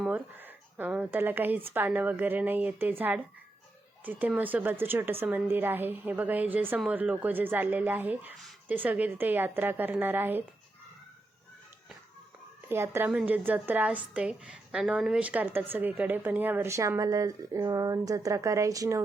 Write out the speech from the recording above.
समोर त्याला काहीच पानं वगैरे नाही आहे ते झाड. तिथे म्हसोबाचं छोटंसं मंदिर आहे. हे बघा, हे जे समोर लोक जे चाललेले आहे ते सगळे तिथे यात्रा करणार आहेत. यात्रा म्हणजे जत्रा असते, नॉनव्हेज करतात सगळीकडे, पण ह्या वर्षी आम्हाला जत्रा करायची नव्हती.